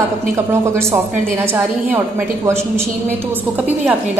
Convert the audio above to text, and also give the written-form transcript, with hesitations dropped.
आप अपने कपड़ों को अगर सॉफ्टनर देना चाह रही हैं automatic washing machine में तो उसको कभी भी आपने।